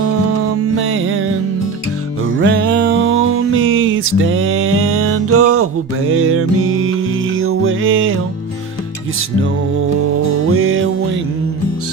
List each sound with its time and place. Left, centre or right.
0.6 s music: right
10.2 s music: right